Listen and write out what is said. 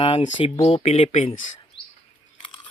Cebu, Philippines.